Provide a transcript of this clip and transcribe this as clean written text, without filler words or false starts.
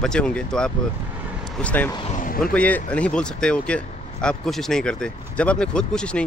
बच्चे होंगे तो आप उस टाइम उनको ये नहीं बोल सकते हो कि आप कोशिश नहीं करते। जब आपने खुद कोशिश नहीं।